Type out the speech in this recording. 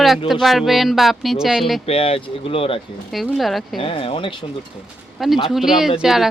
রাখতে পারবেন, বা আপনি চাইলে পেঁয়াজ এগুলো রাখে, এগুলো রাখে। হ্যাঁ, অনেক সুন্দর তো, মানে ঝুলিয়ে যা।